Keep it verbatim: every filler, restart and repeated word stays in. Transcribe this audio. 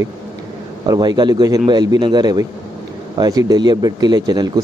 और भाई का लोकेशन भाई एल बी नगर है भाई। और ऐसी डेली अपडेट के लिए चैनल को।